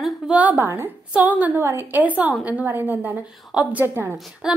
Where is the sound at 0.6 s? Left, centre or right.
Right.